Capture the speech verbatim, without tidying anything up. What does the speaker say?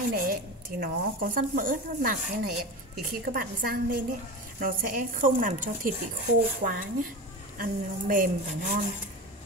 Này ấy, thì nó có rắt mỡ, nó nạc như này ấy, thì khi các bạn rang lên ấy, nó sẽ không làm cho thịt bị khô quá nhé, ăn nó mềm và ngon.